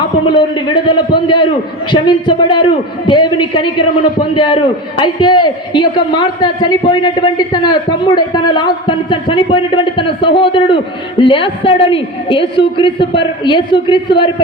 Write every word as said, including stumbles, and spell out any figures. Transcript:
పాపములో నుండి విడుదల పొందారు, క్షమించబడారు, దేవుని కనికరమును పొందారు. అయితే ఈ యొక్క మార్త చనిపోయినటువంటి తన తమ్ముడు, తన లా తన చనిపోయినటువంటి తన సహోదరుడు లేస్తాడని యేసుక్రీస్తు పర్ యేసుక్రీస్తు వారిపై.